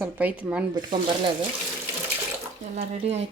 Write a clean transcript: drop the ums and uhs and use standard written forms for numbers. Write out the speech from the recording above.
ಸ್ವಲ್ಪ ಐತಿ, ಮಣ್ಣು ಬಿಟ್ಕೊಂಬರ್ಲಿ ಅದು. ಎಲ್ಲ ರೆಡಿ ಆಯ್ತು.